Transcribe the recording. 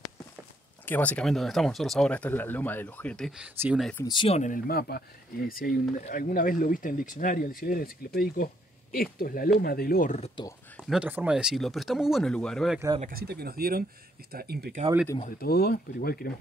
Que es básicamente donde estamos nosotros ahora. Esta es la Loma del Ojete. Si hay una definición en el mapa, si alguna vez lo viste en el diccionario enciclopédico, esto es la Loma del Orto. No otra forma de decirlo, pero está muy bueno el lugar. Voy a aclarar, la casita que nos dieron está impecable, tenemos de todo, pero igual queremos